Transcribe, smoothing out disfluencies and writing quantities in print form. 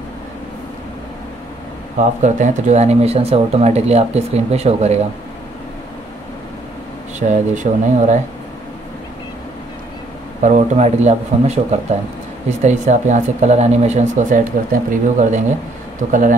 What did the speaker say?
Of करते हैं तो जो एनिमेशन है ऑटोमेटिकली आपकी स्क्रीन पे शो करेगा। शायद ये शो नहीं हो रहा है, पर ऑटोमेटिकली आपके फ़ोन में शो करता है। इस तरीके से आप यहाँ से कलर एनिमेशंस को सेट करते हैं, प्रीव्यू कर देंगे तो कलर।